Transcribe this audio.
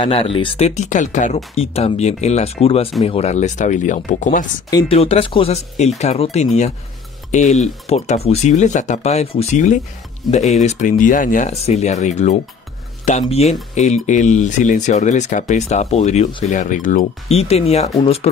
Ganarle estética al carro y también en las curvas mejorar la estabilidad un poco más. Entre otras cosas, el carro tenía el portafusibles, la tapa del fusible desprendida, dañada, se le arregló. También el silenciador del escape estaba podrido, se le arregló. Y tenía unos